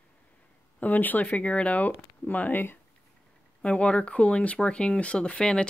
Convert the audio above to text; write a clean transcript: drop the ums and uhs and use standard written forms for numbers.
Eventually I figure it out. My water cooling's working, so the fan I